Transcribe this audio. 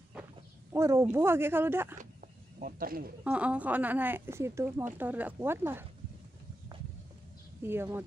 Oh, roboh lagi kalu dak. Motor nih, Bu. Heeh, kalau nak naik situ motor dak kuat lah. Iya, motor.